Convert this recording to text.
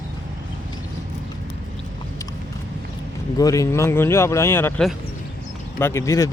ગોરી મંગુન જો આપણે અહીંયા રખડે, બાકી ધીરે.